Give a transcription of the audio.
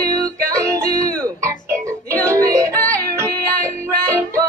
You can do. You'll be angry and grateful.